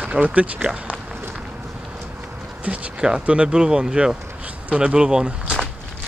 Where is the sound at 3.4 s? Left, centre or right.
Centre.